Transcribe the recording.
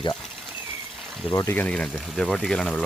ജബോട്ടിക്ക നിൽക്കുന്നുണ്ട്. ജബോട്ടിക്കയിലാണ് വെള്ളം.